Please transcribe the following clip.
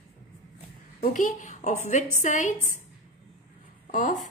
Okay, of which sides? Of